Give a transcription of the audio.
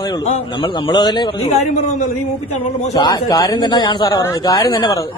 നമ്മളതല്ലേ. നീ കാര്യം പറഞ്ഞൊന്നുമല്ല, നീ മൂപ്പിച്ചാണ് വളരെ മോശം. കാര്യം തന്നെ ഞാൻ സാറേ പറഞ്ഞത്, കാര്യം തന്നെ പറഞ്ഞത്.